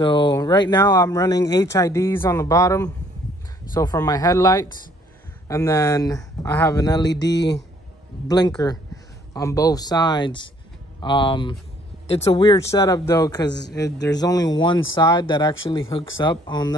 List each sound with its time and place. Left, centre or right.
0.0 s speech: centre
7.1 s a sound: left
8.3 s speech: centre